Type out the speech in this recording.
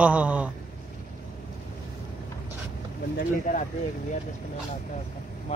हाँ हाँ हाँ। बंदर लेकर आते हैं एक भैया 10-15 लाख का।